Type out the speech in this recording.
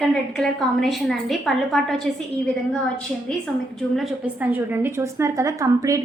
And red colour combination అండి. పళ్ళు పాటు వచ్చేసి ఈ విధంగా వచ్చింది. సో మీకు జూమ్లో చూపిస్తాను చూడండి. చూస్తున్నారు కదా, కంప్లీట్.